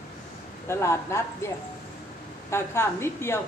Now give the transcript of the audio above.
ตลาดนัดเนี่ย ถ้าข้ามนิดเดียว